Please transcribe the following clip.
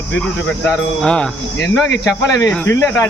Beetroot పెడతారు, ఎన్నో చెప్పలేమి field.